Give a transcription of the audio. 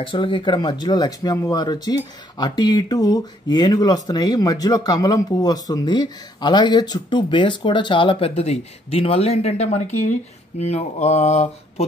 యాక్చువల్గా ఇక్కడ మధ్యలో లక్ష్మీ అమ్మవారు వచ్చి అటు ఇటు ఏనుగులు వస్తున్నాయి, మధ్యలో కమలం పువ్వు వస్తుంది. అలాగే చుట్టూ బేస్ కూడా చాలా పెద్దది. దీనివల్ల ఏంటంటే మనకి.